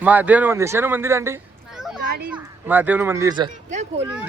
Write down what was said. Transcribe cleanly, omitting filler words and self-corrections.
મહાદેવનું મંદિર. શેનું મંદિર આંટી? મહાદેવનું મંદિર છે. ક્યાં ખોલ્યું?